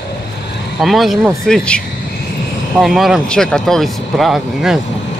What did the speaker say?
A možemo sići, ali moram čekat, ovi su prazni, ne znam.